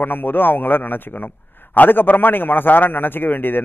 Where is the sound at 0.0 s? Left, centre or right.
Left.